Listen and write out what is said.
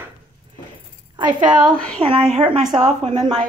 I fell and I hurt myself. When my